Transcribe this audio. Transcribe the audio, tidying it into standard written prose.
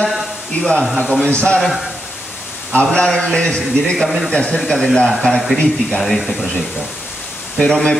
Iba a comenzar a hablarles directamente acerca de las características de este proyecto, pero me